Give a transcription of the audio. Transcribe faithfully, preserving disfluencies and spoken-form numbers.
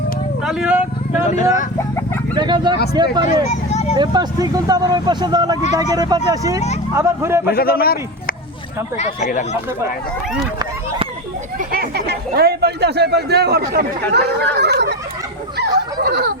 তালি হোক, তালি হোক, দেখা যাক কে পারে। এ পাশ থেকে কিন্তু আবার ওই পাশে যাওয়া লাগবে। দাগের এ পাশে আসি, আবার ঘুরে এ পাশে যাওয়া লাগবে। শান্ত এই পাশে, শান্ত এই পাশে। হুম। এই পাশ দিয়ে আসো, এই পাশ দিয়ে। ওর সামনে।